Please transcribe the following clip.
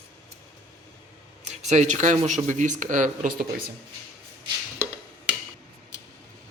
Все, і чекаємо, щоб віск розтопився.